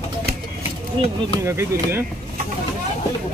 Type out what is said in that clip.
நீங்க கை தூக்கி.